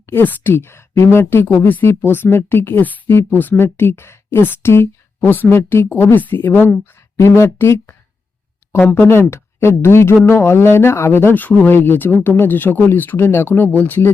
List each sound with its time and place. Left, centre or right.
0.0 s speech: left
7.2 s speech: left
9.0 s speech: left